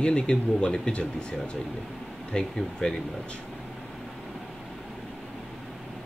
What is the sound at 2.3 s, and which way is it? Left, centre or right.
Speech, centre.